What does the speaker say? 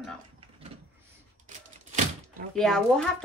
No. Okay. Yeah, we'll have to.